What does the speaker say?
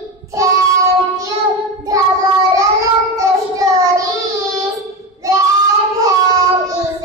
Thank you. The moral of the story is, where there is